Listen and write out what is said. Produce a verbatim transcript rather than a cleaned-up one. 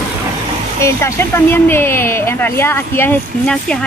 El taller también de, en realidad, actividades de gimnasia.